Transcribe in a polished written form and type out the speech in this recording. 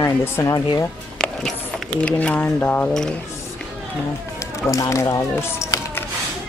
And this one right here is $89. No, well, $90.